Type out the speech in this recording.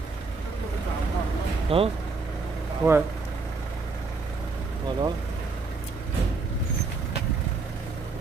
ها ouais voilà.